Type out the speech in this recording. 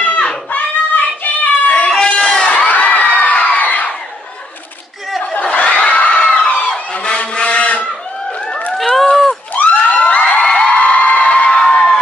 팔로우할게요. 감사합니다.